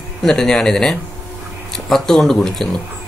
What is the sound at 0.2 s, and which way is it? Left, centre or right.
Speech, centre.